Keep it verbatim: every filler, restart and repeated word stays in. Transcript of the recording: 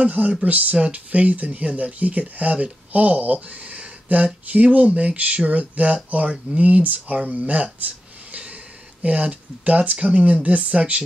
hundred percent faith in Him that He could have it all, that He will make sure that our needs are met. And that's coming in this section.